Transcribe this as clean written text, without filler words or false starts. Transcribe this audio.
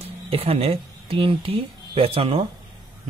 এখানে তিনটি পেঁচানো।